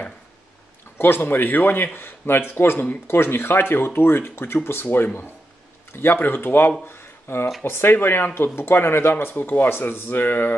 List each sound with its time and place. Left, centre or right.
0.9 s speech: left
6.9 s a sound: left
7.6 s speech: left